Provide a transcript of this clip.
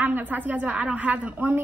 I'm gonna talk to you guys about, I don't have them on me.